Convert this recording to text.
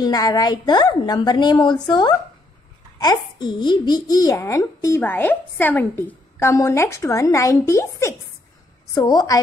Write the number name also. SEVENTY 70. Come on, next one, 96. So I